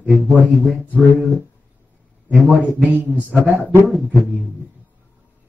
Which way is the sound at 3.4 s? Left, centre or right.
Left.